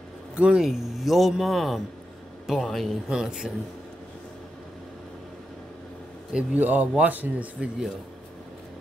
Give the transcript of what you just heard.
Go to your mom, Brian Hudson. If you are watching this video.